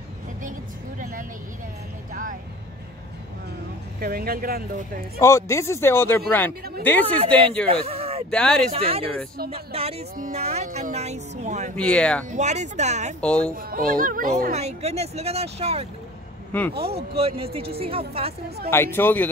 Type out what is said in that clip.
They think it's food and then they eat it and then they die. Wow. Que venga el grandote. Oh, this is the other brand. This is dangerous. That is dangerous. That is not a nice one. Yeah. What is that? Oh, oh, oh. Oh my goodness, look at that shark. Oh goodness, did you see how fast it was going? I told you.